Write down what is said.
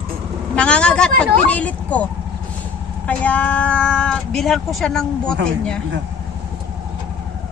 Nangangagat pag pinilit ko. Kaya bilhan ko siya ng bote niya.